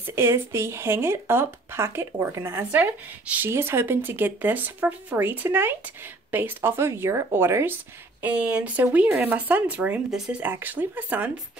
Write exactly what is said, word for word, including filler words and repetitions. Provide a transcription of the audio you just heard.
This is the Hang It Up Pocket Organizer. She is hoping to get this for free tonight based off of your orders. And so we are in my son's room. This is actually my son's.